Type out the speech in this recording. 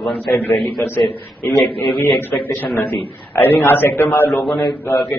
One side rally કરશે એવી expectation નથી. I think આ સેક્ટરમાં લોકોને કે.